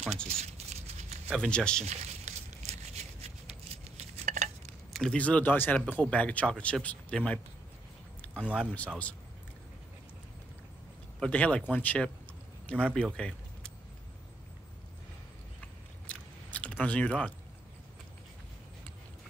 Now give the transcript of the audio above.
Consequences of ingestion. If these little dogs had a whole bag of chocolate chips, they might unalive themselves. But if they had like one chip, it might be okay. It depends on your dog.